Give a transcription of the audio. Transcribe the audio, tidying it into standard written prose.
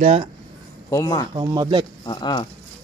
Ada Homa. Homa Black.